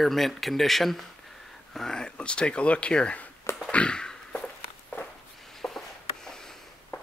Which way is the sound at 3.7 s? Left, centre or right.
Centre.